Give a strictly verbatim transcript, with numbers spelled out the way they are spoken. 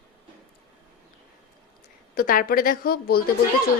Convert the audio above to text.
তো তারপরে দেখো বলতে বলতে চলে।